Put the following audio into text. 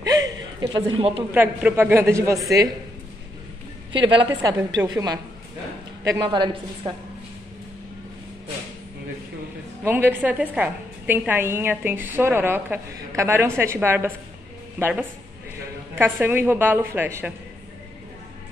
Eu fazendo uma propaganda de você. Filho, vai lá pescar pra eu filmar. Pega uma vara ali pra você pescar. Tá, vamos ver o que eu vou pescar. Vamos ver o que você vai pescar. Tem tainha, tem sororoca, camarão sete barbas. Barbas? Cação e robalo flecha.